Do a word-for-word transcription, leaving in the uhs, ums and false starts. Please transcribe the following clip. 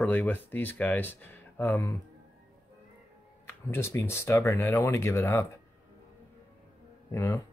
With these guys. Um, I'm just being stubborn. I don't want to give it up, you know?